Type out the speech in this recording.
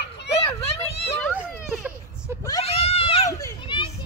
Here, let me throw this. Let me throw this.